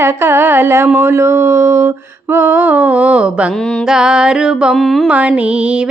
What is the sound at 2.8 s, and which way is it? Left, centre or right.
Music, right.